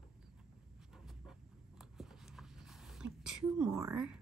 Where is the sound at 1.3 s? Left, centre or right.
Centre.